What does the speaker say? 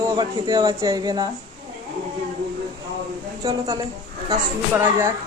আবার খেতে আবার চাইবে না। চলো তাহলে কাজ শুরু করা যাক।